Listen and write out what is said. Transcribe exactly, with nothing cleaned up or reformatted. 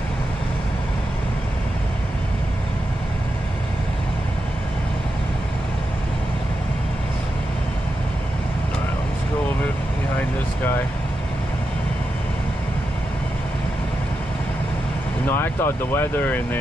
Alright, let's go over behind this guy. You know, I thought the weather in